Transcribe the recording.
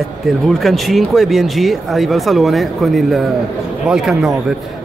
Il Vulcan 5 e B&G arriva al salone con il Vulcan 9.